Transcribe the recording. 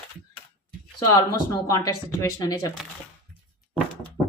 So almost no contact situation అనే చెప్పచ్చు.